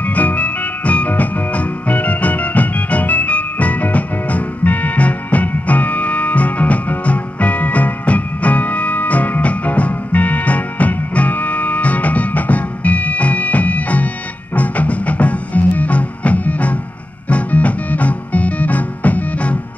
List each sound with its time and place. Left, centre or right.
0.0 s music: left